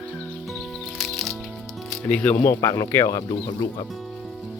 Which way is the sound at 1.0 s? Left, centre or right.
Centre.